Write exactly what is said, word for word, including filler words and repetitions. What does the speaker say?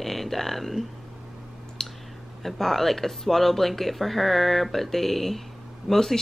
And um, I bought like a swaddle blanket for her, but they mostly